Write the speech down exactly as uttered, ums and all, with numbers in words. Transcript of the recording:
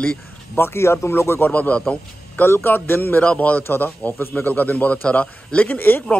बाकी यार तुम लोग को एक और बात बताता हूँ, कल का दिन मेरा बहुत अच्छा था ऑफिस में, कल का दिन बहुत अच्छा रहा, लेकिन एक प्रॉब्लम।